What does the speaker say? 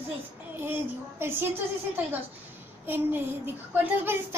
El 162. Digo, ¿cuántas veces?